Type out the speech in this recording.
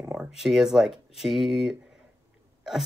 She is like, she.